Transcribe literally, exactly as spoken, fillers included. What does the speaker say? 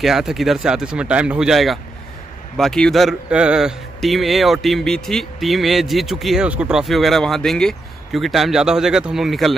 क्या था कि इधर से आते समय टाइम हो जाएगा। बाकी उधर टीम ए और टीम बी थी, टीम ए जीत चुकी है, उसको ट्रॉफी वगैरह वहाँ देंगे, क्योंकि टाइम ज़्यादा हो जाएगा तो हम लोग निकल रहे हैं।